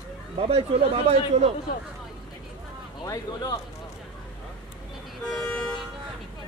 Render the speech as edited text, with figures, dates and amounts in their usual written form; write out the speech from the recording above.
बाबा एक सोलो, बाबा एक सोलो। बाबा एक सोलो।